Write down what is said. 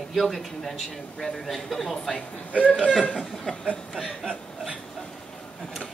Yoga convention rather than a bullfight.